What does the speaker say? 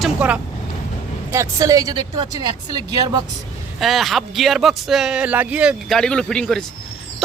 করা। অ্যাক্সেলে এই যে দেখতে পাচ্ছেন, অ্যাক্সেলে gear box, half gear box লাগিয়ে গাড়িগুলো ফিটিং করেছি।